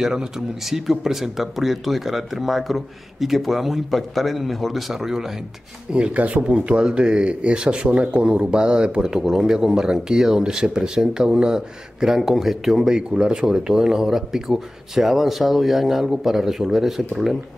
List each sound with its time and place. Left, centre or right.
0.0 s speech: centre
5.9 s speech: right; by 17.4 s centre